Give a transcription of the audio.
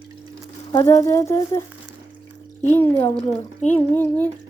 Hadi hadi hadi hadi. İn yavru. İn in in.